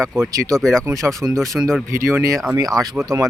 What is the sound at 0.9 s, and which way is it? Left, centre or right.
Speech, right.